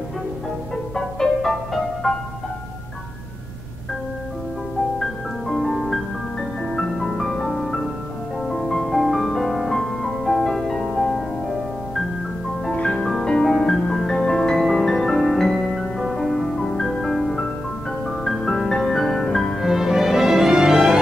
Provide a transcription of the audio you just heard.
(no speech)